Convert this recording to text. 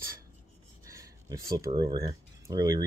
Let me flip her over here. Really